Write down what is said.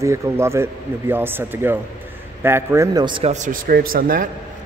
Vehicle, love it, you'll be all set to go. Back rim, no scuffs or scrapes on that.